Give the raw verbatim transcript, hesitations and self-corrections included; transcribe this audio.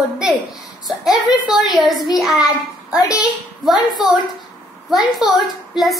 Day. So every four years we add a day, one fourth, one fourth plus.